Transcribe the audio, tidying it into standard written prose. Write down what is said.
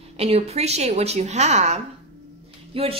and you appreciate what you have, you